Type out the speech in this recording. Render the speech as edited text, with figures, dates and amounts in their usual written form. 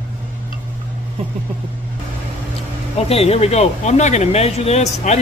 Okay, here we go. I'm not going to measure this. I